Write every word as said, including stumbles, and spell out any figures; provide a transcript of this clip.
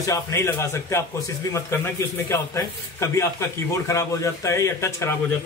आप नहीं लगा सकते, आप कोशिश भी मत करना कि उसमें क्या होता है कभी आपका कीबोर्ड खराब हो जाता है या टच खराब हो जाता है।